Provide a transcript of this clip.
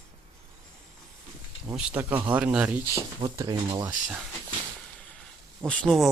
Ось така гарна річ отрималася. Основа.